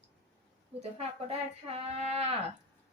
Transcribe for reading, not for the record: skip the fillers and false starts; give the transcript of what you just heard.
ดูแต่ภาพก็ได้ค่ะ